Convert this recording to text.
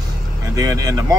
And then in the morning,